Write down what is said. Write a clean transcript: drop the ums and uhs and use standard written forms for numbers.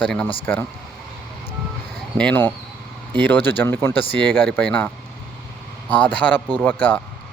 సరే, నమస్కారం. నేను ఈరోజు జమ్మికుంట సిఐ గారి పైన ఆధారపూర్వక